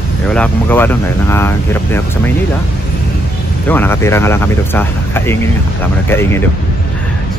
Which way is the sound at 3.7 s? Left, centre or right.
Centre.